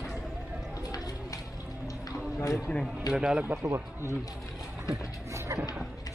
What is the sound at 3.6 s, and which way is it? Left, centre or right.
Speech, right.